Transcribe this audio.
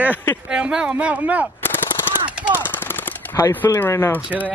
Hey, I'm out, I'm out, I'm out. Fuck. How you feeling right now? Chilling.